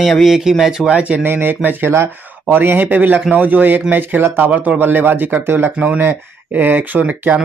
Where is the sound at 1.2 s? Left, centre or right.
Right.